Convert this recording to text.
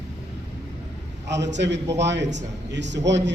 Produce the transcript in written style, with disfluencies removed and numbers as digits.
Але це відбувається. І сьогодні.